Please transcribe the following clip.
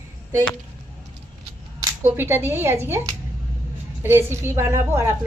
তো এই কপিটা দিয়েই আজকে রেসিপি বানাবো আর।